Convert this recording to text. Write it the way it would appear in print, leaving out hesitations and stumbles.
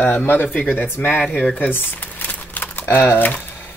Mother figure that's mad here because